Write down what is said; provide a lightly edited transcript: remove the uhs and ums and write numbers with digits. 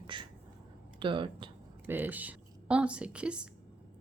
3, 4, 5, 18.